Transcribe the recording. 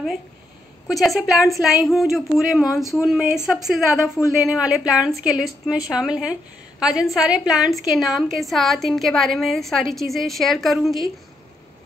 में कुछ ऐसे प्लांट्स लाई हूँ जो पूरे मानसून में सबसे ज़्यादा फूल देने वाले प्लांट्स के लिस्ट में शामिल हैं। आज इन सारे प्लांट्स के नाम के साथ इनके बारे में सारी चीज़ें शेयर करूँगी।